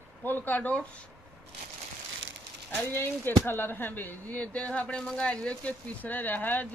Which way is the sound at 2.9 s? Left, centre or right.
Left.